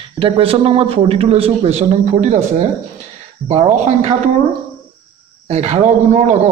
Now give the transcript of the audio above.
এতিয়া question number 42 লৈছোঁ। Question নং 40ত আছে 12 সংখ্যাটোৰ 11 গুণৰ লগত।